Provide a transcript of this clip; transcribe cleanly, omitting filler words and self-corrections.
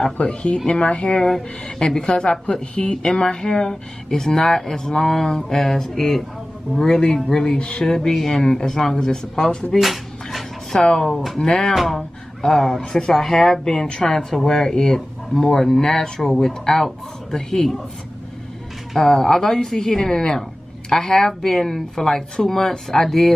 I put heat in my hair, and because I put heat in my hair, it's not as long as it really, really should be and as long as it's supposed to be. So now, since I have been trying to wear it more natural without the heat, although you see heat in it now, I have been for like 2 months, I did.